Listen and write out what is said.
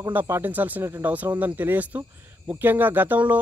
పాటించాల్సినటువంటి అవసరం ఉందని తెలియజేస్తూ, ముఖ్యంగా గతంలో.